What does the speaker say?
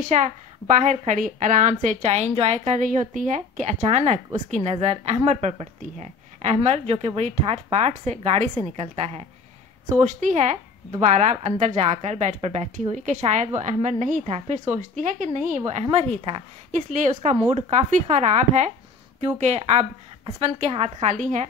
ईशा बाहर खड़ी आराम से चाय एंजॉय कर रही होती है कि अचानक उसकी नज़र अहमर पर पड़ती है। अहमर जो कि बड़ी ठाट बाट से गाड़ी से निकलता है। सोचती है दोबारा अंदर जाकर बेड पर बैठी हुई कि शायद वो अहमर नहीं था, फिर सोचती है कि नहीं वो अहमर ही था, इसलिए उसका मूड काफ़ी ख़राब है क्योंकि अब असफंद के हाथ खाली हैं।